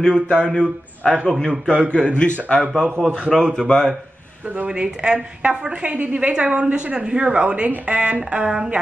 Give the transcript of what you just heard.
Nieuwe tuin, eigenlijk ook nieuwe keuken. Het liefst uitbouw, gewoon wat groter, maar... Dat doen we niet. En ja, voor degene die het niet weet, wij wonen dus in een huurwoning. En ja,